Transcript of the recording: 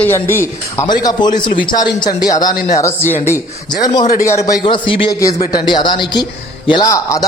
చేయండి, అమెరికా పోలీసులు విచారించండి, అదానీని అరెస్ట్ చేయండి. జగన్మోహన్ రెడ్డి గారిపై కూడా సిబిఐ కేసు పెట్టండి. అదానికి ఎలా